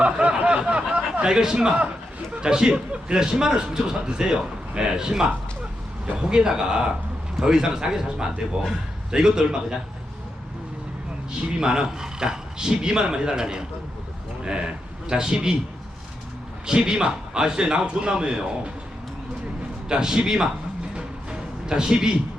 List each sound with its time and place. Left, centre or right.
0.0 s a sound: right
1.3 s a man's voice: centre
11.6 s a man's voice: centre
15.1 s a man's voice: right
16.6 s a man's voice: centre
19.9 s a man's voice: centre
20.9 s music: right